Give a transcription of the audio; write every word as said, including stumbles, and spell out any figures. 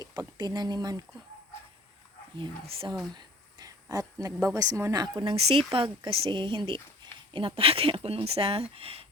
Pag tinaniman ko. Ayan. So, at nagbawas muna ako ng sipag kasi hindi inatake ako nung sa.